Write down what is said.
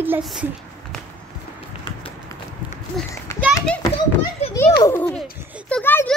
Let's see. Guys, it's so fun to be. So guys,